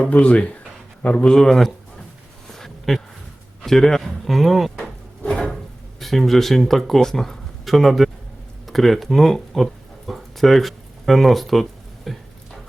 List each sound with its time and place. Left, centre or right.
0.1 s speech: left
1.4 s a man's voice: centre
2.5 s a sound: centre
3.6 s a man's voice: centre
5.2 s drawer open or close: centre
6.0 s speech: centre
8.6 s a sound: centre